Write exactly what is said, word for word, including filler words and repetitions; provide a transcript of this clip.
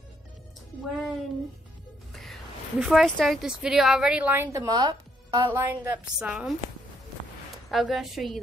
When before I start this video, I already lined them up. I lined up some. I'm gonna show you.